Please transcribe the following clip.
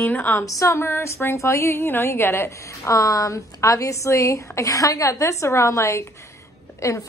Summer, spring, fall, you know, you get it. Obviously, I got this around like in